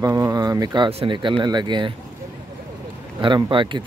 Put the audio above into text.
हम मिकात से निकलने लगे हैं हरम पाक की।